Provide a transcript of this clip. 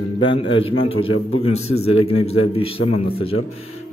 Ben Ercüment Hoca. Bugün sizlere yine güzel bir işlem anlatacağım.